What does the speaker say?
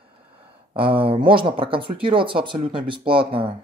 Можно проконсультироваться абсолютно бесплатно.